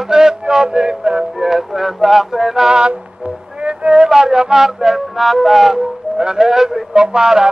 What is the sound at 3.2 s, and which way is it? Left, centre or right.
Music, right.